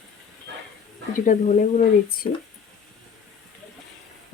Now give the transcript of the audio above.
কিছুটা ধনে গুঁড়ো দিচ্ছি।